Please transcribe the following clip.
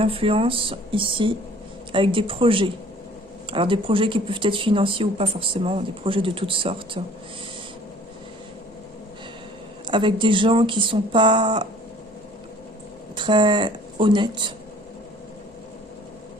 Influence ici avec des projets. Alors des projets qui peuvent être financiers ou pas forcément, des projets de toutes sortes. Avec des gens qui sont pas très honnêtes.